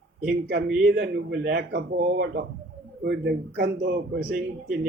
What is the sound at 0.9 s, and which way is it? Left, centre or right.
A man's voice, right.